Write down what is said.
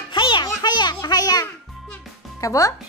Haya, haya, haya. Acabou?